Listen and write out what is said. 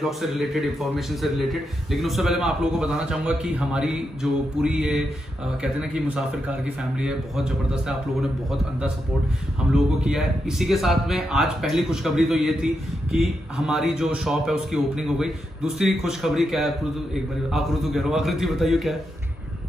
से related, information से related. लेकिन उससे पहले मैं आप लोगों को बताना चाहूँगा कि हमारी जो पूरी ये कहते हैं ना कि मुसाफिर कार की फैमिली है, बहुत ज़बरदस्त है। आप लोगों ने बहुत अंधा सपोर्ट हम लोगों को किया है। इसी के साथ में आज पहली खुशखबरी तो ये थी कि हमारी जो शॉप है उसकी ओपनिंग हो गई। दूसरी खुशखबरी क्या है, एक बार आकृति कह रहा हूँ, आकृति बताइए क्या है।